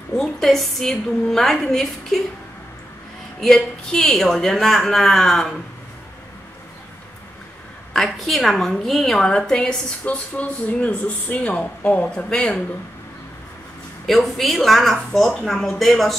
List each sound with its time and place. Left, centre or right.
0.2 s speech: centre
3.3 s speech: centre
7.9 s speech: centre
14.0 s speech: centre